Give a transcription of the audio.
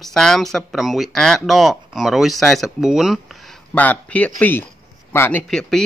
36a ដក144បាទភាគ2បាទនេះភាគ2។